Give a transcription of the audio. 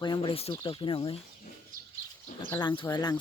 ก็ยังบ่ได้สุกดอกพี่น้องเอ้ย กำลังถ้วยล้าง